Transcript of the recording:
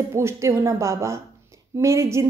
पूछते हो ना बाबा, मेरी।